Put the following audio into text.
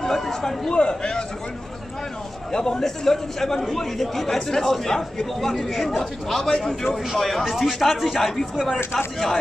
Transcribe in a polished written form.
Leute nicht mal in Ruhe? Ja, Sie wollen doch Personal haben. Ja, warum lässt die Leute nicht einmal in Ruhe? Ihr nehmt jeden Einzelnen raus, wa? Ihr beobachtet jeden. Arbeiten dürfen wir, ja. Das ist wie Staatssicherheit, wie früher bei der Staatssicherheit.